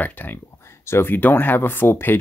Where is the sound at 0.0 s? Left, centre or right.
Left.